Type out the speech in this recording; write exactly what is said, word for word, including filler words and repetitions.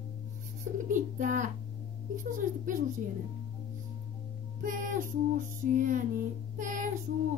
Mitä? Miksi mä sain sitten pesusienen? Pesusieni, pesu.